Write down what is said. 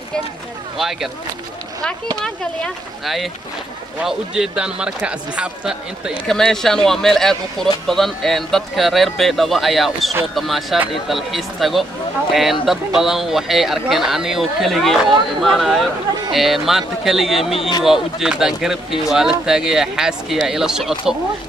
Waa gar. Laakiin waa galiya. Haye, waa u jeedaan marka asxaabta inta meeshaan waa meel aad u qurux badan. Dadka reer Baydhabo ayaa u soo damaashaad iyo dalxiis tago. Dad badan waxay arkeen anigoo keligay oo imaanayo. Maanta keligay ma ihi, waa u jeedaan, garabkay waa la taagaya, xaaskaya ila socoto.